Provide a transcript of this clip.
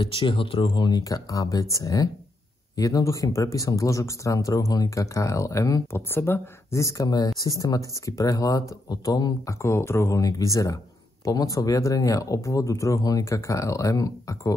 Väčšieho trojuholníka ABC. Jednoduchým prepisom dĺžok strán trojuholníka KLM pod seba získame systematický prehľad o tom, ako trojuholník vyzerá. Pomocou vyjadrenia obvodu trojuholníka KLM ako